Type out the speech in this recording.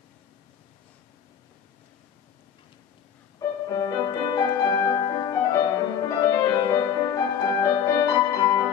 (no speech)